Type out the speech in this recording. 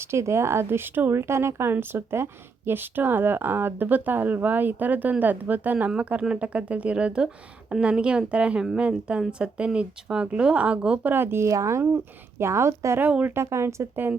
ಎಷ್ಟಿದೆ ಅದಿಷ್ಟು ಉಲ್ಟಾನೇ ಕಾಣಿಸುತ್ತೆ. ಎಷ್ಟು ಅದ್ಭುತ ಅಲ್ವಾ? ಈ ಥರದ್ದೊಂದು ಅದ್ಭುತ ನಮ್ಮ ಕರ್ನಾಟಕದಲ್ಲಿರೋದು ನನಗೆ ಒಂಥರ ಹೆಮ್ಮೆ ಅಂತ ಅನಿಸುತ್ತೆ ನಿಜವಾಗ್ಲೂ. ಆ ಗೋಪುರ ಅದು ಯಾವ ಥರ ಉಲ್ಟಾ ಕಾಣಿಸುತ್ತೆ.